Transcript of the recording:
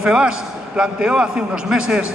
Confebask planteó hace unos meses